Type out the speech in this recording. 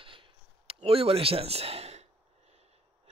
Oj vad det känns.